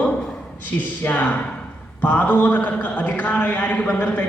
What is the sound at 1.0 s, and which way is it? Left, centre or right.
A man's voice, left.